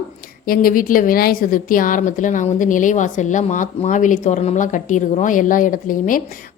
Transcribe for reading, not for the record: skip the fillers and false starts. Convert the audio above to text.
எங்கள் வீட்டில் விநாயகர் சதுர்த்தி ஆரம்பத்தில் நாங்கள் வந்து நிலைவாசலில் மாவிலை தோரணம்லாம் கட்டியிருக்கிறோம் எல்லா இடத்துலையுமே.